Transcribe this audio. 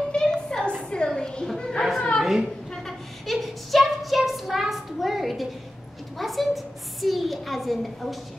Been so silly? You're asking me? Chef Jeff's last word, it wasn't sea as in ocean.